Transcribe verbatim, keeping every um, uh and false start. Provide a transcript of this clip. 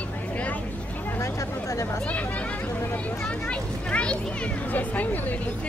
Vielleicht hat uns eine Wasserflasche, wenn er durstig.